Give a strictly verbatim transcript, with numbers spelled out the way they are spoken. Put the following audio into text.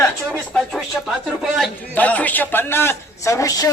चोवीस, पंचवीसशे पाच रुपये, पंचवीसशे पन्नास, सव्वीसशे.